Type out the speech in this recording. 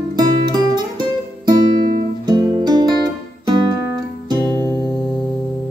(no speech)